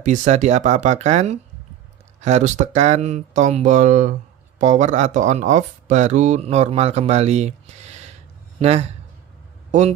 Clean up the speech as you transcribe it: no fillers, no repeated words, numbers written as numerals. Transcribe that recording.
Bisa diapa-apakan, harus tekan tombol power atau on off baru normal kembali. Nah,